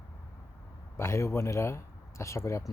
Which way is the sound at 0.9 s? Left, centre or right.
Left.